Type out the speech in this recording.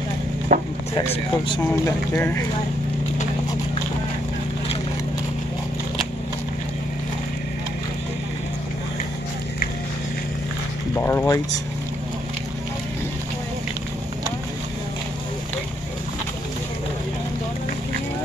Texaco sign back there. Bar lights.